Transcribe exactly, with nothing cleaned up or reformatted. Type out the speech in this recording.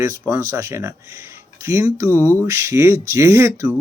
Response আসে না। কিন্তু সে যেহেতু।